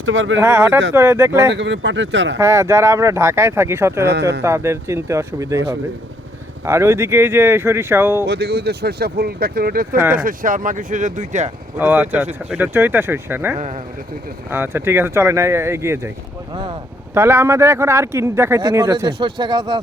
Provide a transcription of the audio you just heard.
বুঝতে পারবেন। হ্যাঁ, হঠাৎ করে দেখলে মনে করবেন পাটের চারা। হ্যাঁ, যারা আমরা ঢাকায় থাকি সচরাচর তাদের চিনতে অসুবিধাই হবে। আর ওইদিকে এই যে সরিষাও, ওদিকে ওই যে সরিষা ফুল দেখতেন, ওটা চৈতা সরিষা আর মাঘি সরিষা দুইটা। ও আচ্ছা আচ্ছা, এটা চৈতা সরিষা না? হ্যাঁ, ওটা চৈতা সরিষা। আচ্ছা ঠিক আছে, চলেন এগিয়ে যাই। হ্যাঁ। তাহলে আমাদের এখন আর কি দেখাইতে নিয়ে যাচ্ছে? সরিষা গাছ।